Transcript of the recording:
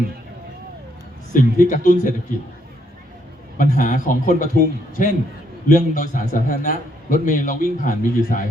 สิ่งที่กระตุ้นเศรษฐกิจ ปัญหาของคนปทุม เช่น เรื่องโดยสารสาธารณะ รถเมล์เราวิ่งผ่านมีกี่สาย